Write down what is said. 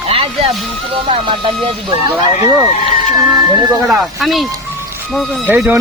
আচ্ছা বুঝবো, আমারটা লিয়ে দিব। আমি। এই।